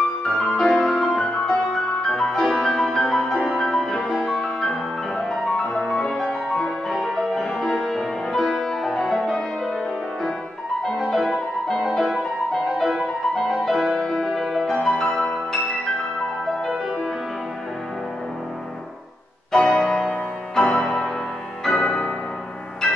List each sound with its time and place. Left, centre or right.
0.2 s music: centre
10.8 s music: centre
14.7 s music: centre
19.6 s music: centre